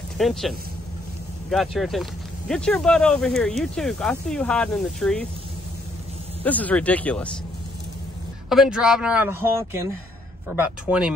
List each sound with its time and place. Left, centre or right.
0.2 s speech: centre
6.4 s speech: centre
8.5 s speech: centre